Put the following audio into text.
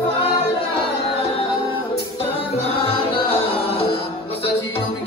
Gosta de homem.